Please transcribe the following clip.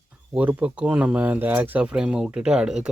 ஒரு பக்கம் நம்ம இந்த ஆக்ஸா ஃப்ரேமை விட்டுட்டு அதுக்கு.